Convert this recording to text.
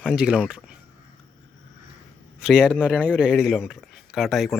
5 kilometre. Free ആയിരുന്നവരാണെങ്കിൽ ഒരു 7 kilometre. Kattaikonam.